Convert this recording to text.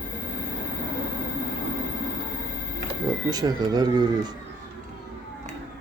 60'a kadar görüyor.